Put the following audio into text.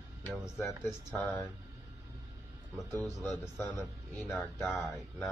And it was at this time Methuselah, the son of Enoch, died,